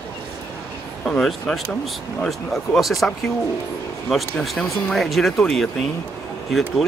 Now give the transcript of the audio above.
Você sabe que nós temos uma diretoria, tem diretores.